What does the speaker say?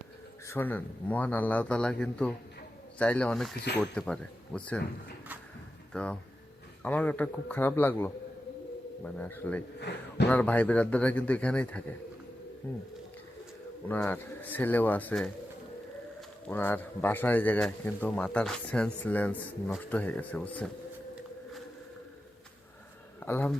শোনেন, মহান আল্লাহ তাআলা কিন্তু চাইলে অনেক কিছু করতে পারে, বুঝছেন? তো আমার একটা খুব খারাপ লাগলো, মানে আসলে ওনার ভাই বেরাদাররা কিন্তু এখানেই থাকে। ওনার ছেলেও আছে, ওনার বাসায় জায়গায়, কিন্তু মাথার সেন্স লেন্স নষ্ট হয়ে গেছে, বুঝছেন? আলহামদুলিল্লাহ।